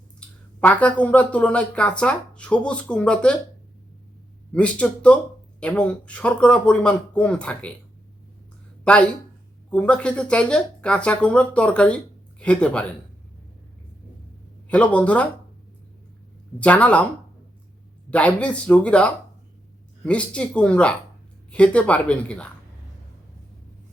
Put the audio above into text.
পাকা কুমড়ার তুলনায় কাঁচা সবুজ কুমড়াতে মিষ্টত্ব এবং শর্করা পরিমাণ কম থাকে। তাই কুমড়া খেতে চাইলে কাঁচা কুমড়ার তরকারি খেতে পারেন। হ্যালো বন্ধুরা, জানালাম ডায়াবেটিস রোগীরা মিষ্টি কুমড়া খেতে পারবেন কিনা।